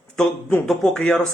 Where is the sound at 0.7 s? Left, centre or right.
Centre.